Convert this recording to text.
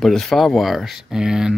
But it's 5 wires, and